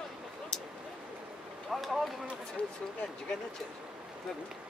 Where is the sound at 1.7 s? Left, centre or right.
Centre.